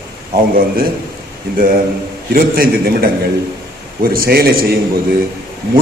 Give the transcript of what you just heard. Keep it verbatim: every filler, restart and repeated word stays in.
அவங்க வந்து இந்த இருபத்தைந்து நிமிடங்கள் ஒரு செயலை செய்யும்போது.